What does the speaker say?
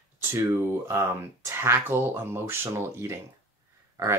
to tackle emotional eating. All right.